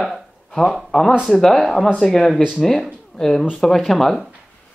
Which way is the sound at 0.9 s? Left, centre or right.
Centre.